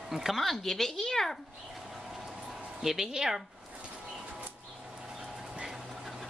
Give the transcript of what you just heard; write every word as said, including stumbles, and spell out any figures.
Come on, give it here. Give it here.